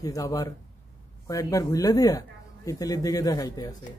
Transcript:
আবার কয়েকবার ঘুরলে দিয়া তিতলির দিকে দেখাইতে আছে।